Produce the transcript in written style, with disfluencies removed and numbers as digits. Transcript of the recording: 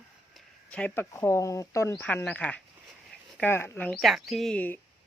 ใช้ประคองต้นพันธุ์นะคะ ก็หลังจากที่